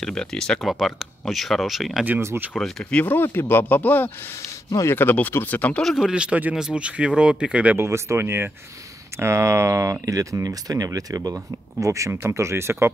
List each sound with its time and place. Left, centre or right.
0.0 s speech: centre
2.8 s speech: centre
5.9 s speech: centre
7.8 s speech: right
12.1 s speech: right